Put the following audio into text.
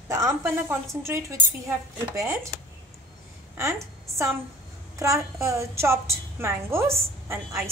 The Aam Panna concentrate which we have prepared and some chopped mangoes and ice.